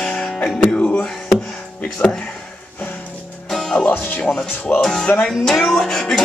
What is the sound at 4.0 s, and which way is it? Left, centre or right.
Speech, left.